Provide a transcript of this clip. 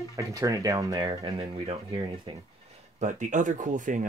I can turn it down there and then we don't hear anything. But the other cool thing